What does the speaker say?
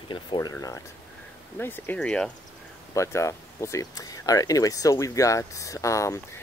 You can afford it or not. Nice area, but we'll see. All right, anyway, so we've got